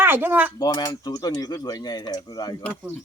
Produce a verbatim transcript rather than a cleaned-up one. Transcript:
จังวะ บ่แม่นสูตัวนี้คือสวยใหญ่แท้คืออะไรอยู่